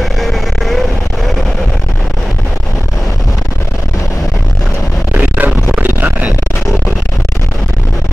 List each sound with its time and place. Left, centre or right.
0.2 s vehicle: centre
5.1 s music: right